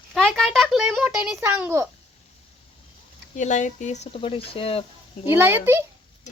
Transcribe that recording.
काय काय टाकलंय मोठ्याने सांग. इलायती, सुटबडीशेप. हिला येते.